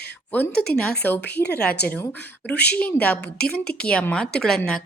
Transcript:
ಒಂದು ದಿನ ಸೌಭೀರ ರಾಜನು ಋಷಿಯಿಂದ ಬುದ್ಧಿವಂತಿಕೆಯ ಮಾತುಗಳನ್ನು.